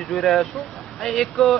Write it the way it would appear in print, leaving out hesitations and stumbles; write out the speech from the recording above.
જોઈ રહ્યા છો, આ એક.